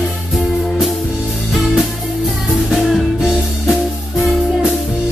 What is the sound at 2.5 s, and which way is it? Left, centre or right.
Music, centre.